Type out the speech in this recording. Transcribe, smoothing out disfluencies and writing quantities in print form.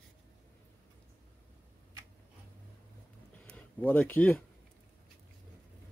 Agora aqui.